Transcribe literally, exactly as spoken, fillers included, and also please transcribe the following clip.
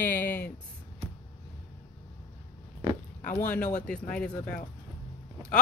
I want to know what this knight is about.